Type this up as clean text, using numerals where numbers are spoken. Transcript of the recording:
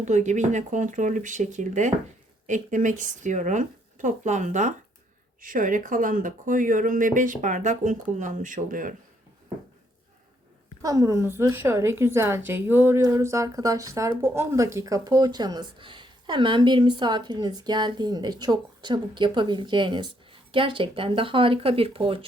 Olduğu gibi yine kontrollü bir şekilde eklemek istiyorum. Toplamda şöyle kalanı da koyuyorum ve 5 bardak un kullanmış oluyorum. Hamurumuzu şöyle güzelce yoğuruyoruz arkadaşlar. Bu 10 dakika poğaçamız hemen bir misafiriniz geldiğinde çok çabuk yapabileceğiniz gerçekten de harika bir poğaça.